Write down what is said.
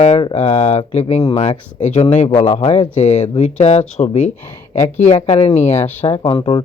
Clipping mask এই জন্যই বলা হয় যে দুইটা ছবি একই আকারে নিয়ে আসা কন্ট্রোল।